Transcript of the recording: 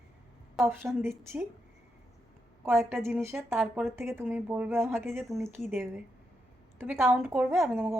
Option দিচ্ছি কয়েকটা জিনিসের, তারপরের থেকে তুমি বলবে আমাকে যে তুমি কি দেবে। তুমি কাউন্ট করবে, আমি তোমাকে।